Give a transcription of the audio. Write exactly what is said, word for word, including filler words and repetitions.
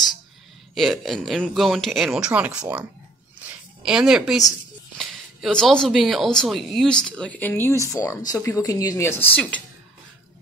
It, and, and go into animatronic form. And they're basic. It was also being also used like in used form, so people can use me as a suit.